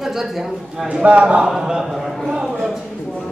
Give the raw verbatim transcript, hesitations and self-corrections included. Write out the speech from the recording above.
Hanzvadzi yangu. Baba.